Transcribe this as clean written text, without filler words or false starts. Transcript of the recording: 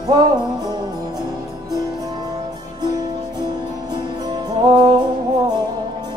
Whoa, whoa, whoa.